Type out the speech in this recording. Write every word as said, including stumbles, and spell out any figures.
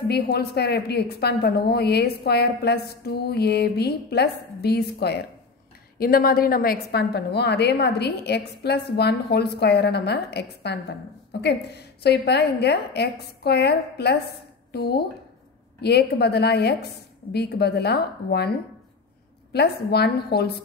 B whole square எப்படி expand பண்ணுவோம்? A square plus two ab plus b square, இந்த மாதிரி நம்ம எக்ஸ்பேண்ட் பண்ணுவோம். அதே மாதிரி X plus one whole ஸ்கொயரை நம்ம எக்ஸ்பேண்ட் பண்ணுவோம். ஓகே, ஸோ இப்போ இங்கே X square plus two, ஏக்கு பதிலாக எக்ஸ், பிக்கு பதிலாக one, plus one whole.